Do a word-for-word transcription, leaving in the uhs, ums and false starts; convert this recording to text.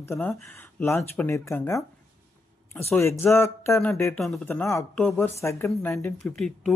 பார்த்தோன்னா லான்ச் பண்ணியிருக்காங்க. So எக்ஸாக்டான date வந்து பார்த்தோன்னா October second nineteen fifty two.